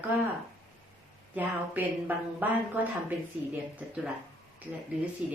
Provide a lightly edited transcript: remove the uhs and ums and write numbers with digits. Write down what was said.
ก็ ยาวเป็นบางบ้านก็ทำเป็นสี่เหลี่ยมจัตุรัสหรือสี่เหลี่ยม